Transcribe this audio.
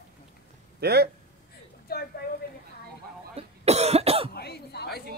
เตะ จอยไปว่าเป็นใคร